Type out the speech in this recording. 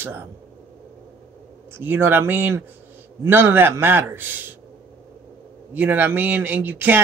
You know what I mean? None of that matters. You know what I mean? And you can't.